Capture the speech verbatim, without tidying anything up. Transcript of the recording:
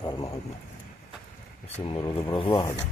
Гарного дня. Всім миру, добра, злагоди.